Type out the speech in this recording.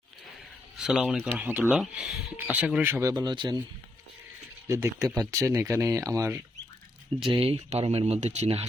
সালামু আলাইকুম রহমতুল্লাহ। আশা করি সবাই ভালো আছেন। যে দেখতে পাচ্ছেন এখানে আমার যে ফার্মের মধ্যে চীনা হাঁস।